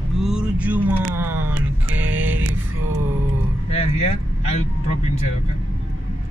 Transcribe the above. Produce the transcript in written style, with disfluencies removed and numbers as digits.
BurJuman Carrefour. Where here? I will drop inside, okay?